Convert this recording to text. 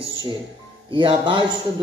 E abaixo do